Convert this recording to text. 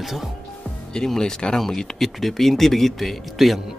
Tuh. Jadi mulai sekarang begitu, itu depe inti begitu ya. Itu yang